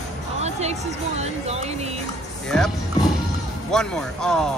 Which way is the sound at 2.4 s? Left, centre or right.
Centre.